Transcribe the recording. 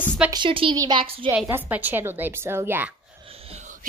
Spectre TV Max J. That's my channel name, so yeah.